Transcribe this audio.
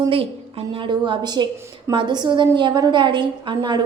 అన్నాడు అభిషేక్. మధుసూదన్ ఎవరు డాడీ అన్నాడు.